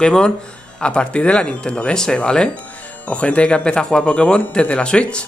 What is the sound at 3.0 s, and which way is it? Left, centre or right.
Speech, left.